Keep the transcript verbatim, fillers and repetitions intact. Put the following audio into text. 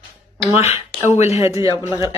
واح أول هديه والله غير.